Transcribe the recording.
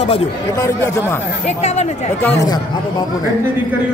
બાજુ કેટલા રૂપિયા છે માં? 51,000. 51,000 આપો બાપુને. કેટલી દીકરીઓ?